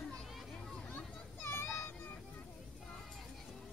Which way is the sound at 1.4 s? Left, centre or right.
Left.